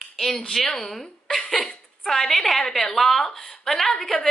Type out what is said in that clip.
in June. So I didn't have it that long, but not because